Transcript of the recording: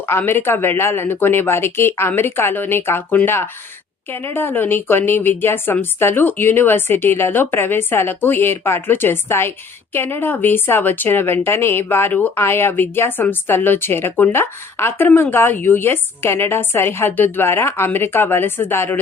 America వెళ్లాలనుకునే వారికి అమెరికాలోనే కాకుండా కెనడాలోని కొన్ని విద్యా సంస్థలు, యూనివర్సిటీలలో ప్రవేశాలకు ఏర్పాట్లు చేస్తాయి. కెనడా వీసా వచ్చిన వెంటనే వారు ఆయా విద్యా సంస్థల్లో చేరకుండా అక్రమంగా యుఎస్, కెనడా సరిహద్దు ద్వారా అమెరికా వలసదారులు.